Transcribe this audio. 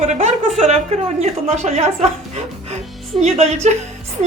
Реберко сире вкрав, ні, то наша Яся снідає чи.